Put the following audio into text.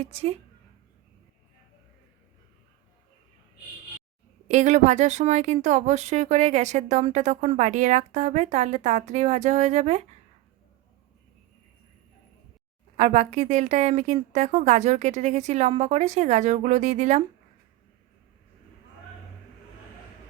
দিচ্ছি। এগুলো ভাজার সময় কিন্তু অবশ্যই করে গ্যাসের দমটা তখন বাড়িয়ে রাখতে হবে, তাহলে তাড়াতাড়ি ভাজা হয়ে যাবে। আর বাকি তেলটায় আমি কিন্তু দেখো গাজর কেটে রেখেছি লম্বা করে, সেই গাজরগুলো দিয়ে দিলাম।